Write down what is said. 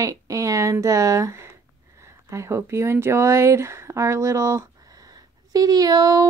And I hope you enjoyed our little video.